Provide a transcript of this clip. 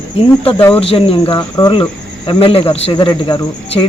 ఇంత దౌర్జన్యంగా rural MLA గారు శ్రీధర్ రెడ్డి గారు చేయడం.